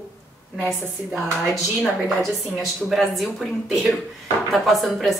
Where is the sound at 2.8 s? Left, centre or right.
Centre.